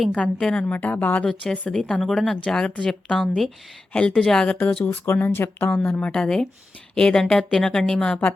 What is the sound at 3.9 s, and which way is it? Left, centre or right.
Speech, left.